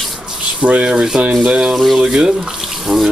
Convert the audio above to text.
Spray everything down really good.